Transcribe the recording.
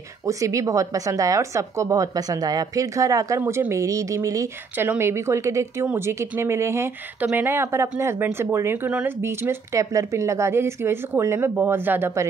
उसे भी बहुत पसंद आया और सबको बहुत पसंद आया। फिर घर आकर मुझे मेरी ईदी मिली। चलो मैं भी खोल के देखती हूँ मुझे कितने मिले हैं। तो मैं ना यहाँ पर अपने हस्बैंड से बोल रही हूँ कि उन्होंने बीच में स्टेपलर पिन लगा दिया, जिसकी वजह से खोलने में बहुत ज़्यादा परेशानी।